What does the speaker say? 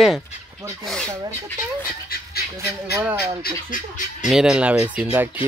Porque el saber que trae es igual al cochito. Miren la vecindad aquí.